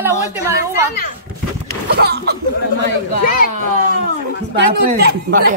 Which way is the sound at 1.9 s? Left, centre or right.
Right.